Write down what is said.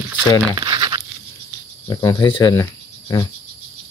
Sên nè, bà con thấy sên nè.